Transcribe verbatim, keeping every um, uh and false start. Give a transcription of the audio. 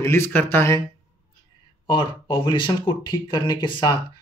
Release करता है और ओवुलेशन को ठीक करने के साथ।